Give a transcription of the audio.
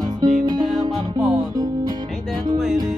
Living down by the bar though, ain't that the way it is?